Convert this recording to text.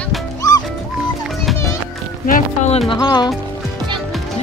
Not fall in the hole.